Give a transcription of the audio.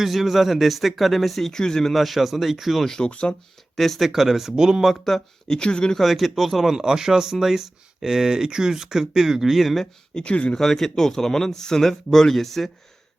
220 zaten destek kademesi, 220'nin aşağısında da 213.90 destek kademesi bulunmakta. 200 günlük hareketli ortalamanın aşağısındayız. 241,20 200 günlük hareketli ortalamanın sınır bölgesi.